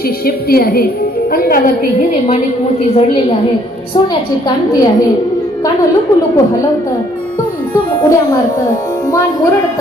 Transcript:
शेपटी आहे, अंगावरती हिरे माणिक मोती जडलेले आहे, सोन्याची कांती आहे, कान लुकू लुकू हलवत, तुम तुम उड्या मारत, मान मुरडत.